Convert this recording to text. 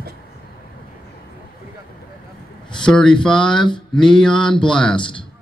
35, Neon Blast.